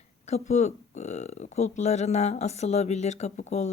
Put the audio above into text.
Kapı kulplarına asılabilir, kapı kollarına.